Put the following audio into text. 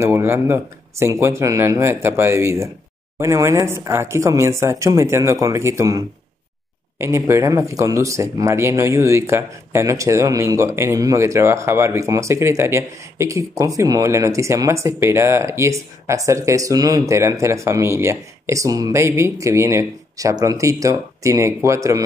Volando se encuentra en una nueva etapa de vida. Buenas, buenas, aquí comienza Chusmeteando con Riquitum. En el programa que conduce Mariano Iúdica la noche de domingo, en el mismo que trabaja Barbie como secretaria, es que confirmó la noticia más esperada y es acerca de su nuevo integrante de la familia. Es un baby que viene ya prontito, tiene 4